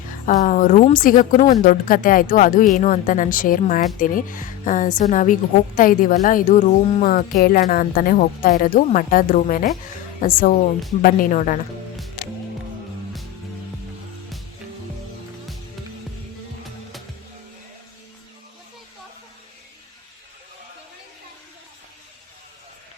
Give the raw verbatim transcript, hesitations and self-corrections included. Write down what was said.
Room ಸಿಗೋಕ್ಕೂ ಒಂದು ದೊಡ್ಡ ಕತೆ ಆಯಿತು. ಅದು ಏನು ಅಂತ ನಾನು ಶೇರ್ ಮಾಡ್ತೀನಿ. ಸೊ ನಾವೀಗ ಹೋಗ್ತಾ ಇದ್ದೀವಲ್ಲ, ಇದು ರೂಮ್ ಕೇಳೋಣ ಅಂತಲೇ ಹೋಗ್ತಾ ಇರೋದು, ಮಠದ ರೂಮೇನೆ. ಸೊ ಬನ್ನಿ ನೋಡೋಣ.